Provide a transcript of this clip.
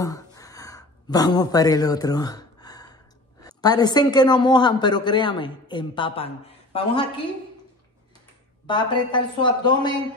Vamos para el otro. Parecen que no mojan, pero créame, empapan. Vamos aquí. Va a apretar su abdomen.